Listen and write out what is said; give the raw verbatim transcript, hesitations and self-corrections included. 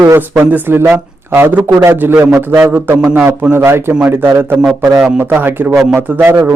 ಸ್ಪಂದಿಸಲಿಲ್ಲ. ಆದರೂ ಕೂಡ ಜಿಲ್ಲೆಯ ಮತದಾರರು ತಮ್ಮನ್ನ ಪುನರಾಯ್ಕೆ ಮಾಡಿದ್ದಾರೆ. ತಮ್ಮ ಪರ ಮತ ಹಾಕಿರುವ ಮತದಾರರು.